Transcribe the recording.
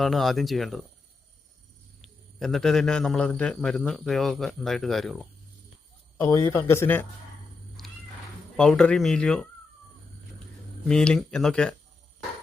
അതാണ് ആദ്യം ചെയ്യേണ്ടത്. എന്നിട്ട് തന്നെ നമ്മളതിന്റെ മരുന്ന് പ്രയോഗമൊക്കെ ഉണ്ടായിട്ട് കാര്യമുള്ളൂ. അപ്പോൾ ഈ ഫംഗസിനെ പൗഡറി മീലിംഗ് എന്നൊക്കെ.